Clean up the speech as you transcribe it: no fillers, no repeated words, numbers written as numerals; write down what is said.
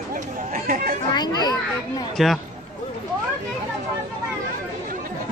आएंगे देखने। क्या?